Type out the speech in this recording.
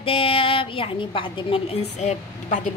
يعني بعد.